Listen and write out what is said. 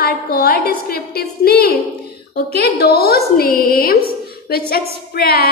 Are called descriptive name. Okay, those names which express